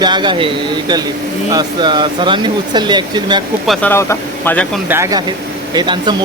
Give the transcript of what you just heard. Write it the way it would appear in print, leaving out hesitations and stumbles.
Bag आहे इकडली. सरांनी उचलली. ॲक्च्युली मी खूप पसारा होता माझ्याकडून. बॅग आहे हे त्यांचं.